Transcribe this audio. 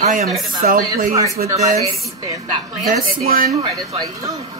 I am so pleased with this. This one.